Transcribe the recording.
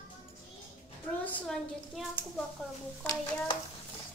Terus selanjutnya aku bakal buka yang